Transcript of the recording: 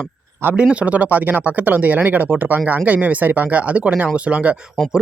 அப்படின்னு சொன்னதோட பார்த்தீங்கன்னா பக்கத்தில் வந்து இளநீ கடை போட்டிருப்பாங்க. அங்கேயுமே விசாரிப்பாங்க. அதுக்கு உடனே அவங்க சொல்லுவாங்க, உன்.